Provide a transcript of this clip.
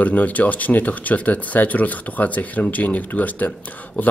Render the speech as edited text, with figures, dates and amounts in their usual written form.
Өрнүүлж орчны тохижолтод сайжруулах тухай захирамжийн нэгдүгээрт.